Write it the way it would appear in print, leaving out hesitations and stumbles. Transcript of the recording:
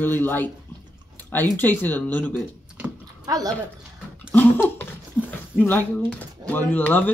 Really light. Like you taste it a little bit. I love it. You like it? Well, you love it.